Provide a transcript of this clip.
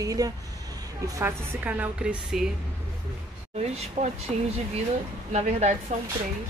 E faça esse canal crescer. Dois potinhos de vidro, na verdade são três.